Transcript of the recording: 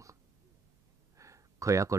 佢有一個。